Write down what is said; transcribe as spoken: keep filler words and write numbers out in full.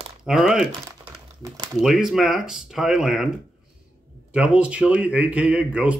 All right. Lay's Max, Thailand. Devil's Chili, A K A Ghost.